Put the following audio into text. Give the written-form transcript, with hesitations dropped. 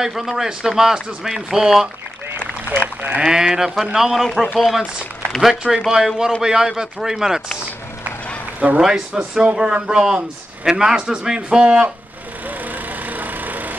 From the rest of Masters Men 4. And a phenomenal performance. Victory by what will be over 3 minutes. The race for silver and bronze in Masters Men 4.